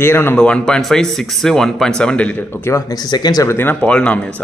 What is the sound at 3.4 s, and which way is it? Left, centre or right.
Speech, left.